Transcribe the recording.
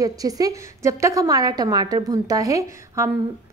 अच्छे से। जब तक हमारा टमाटर भुनता है हम।